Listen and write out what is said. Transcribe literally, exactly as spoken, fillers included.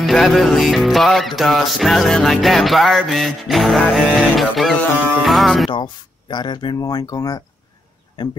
Beverly, fucked up, smelling like that bourbon. And I end up alone. Percent off. யார் யார் வேணுமோ வாங்கிக்கோங்க. MP.